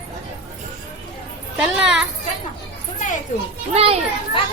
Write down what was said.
चल ना. नाही.